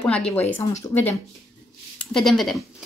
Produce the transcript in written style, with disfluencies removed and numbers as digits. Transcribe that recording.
Pun la giveaway sau nu știu, vedem. Vedem, vedem.